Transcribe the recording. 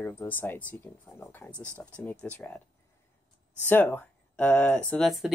Of those sites, you can find all kinds of stuff to make this rad. So that's the